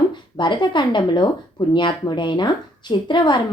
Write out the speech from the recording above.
భరతఖండంలో పుణ్యాత్ముడైన Chitra Varma.